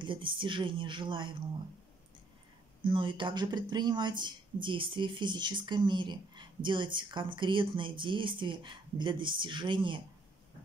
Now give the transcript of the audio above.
Для достижения желаемого, но и также предпринимать действия в физическом мире, делать конкретные действия для достижения.